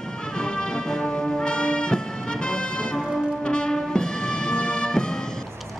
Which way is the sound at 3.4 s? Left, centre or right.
Centre.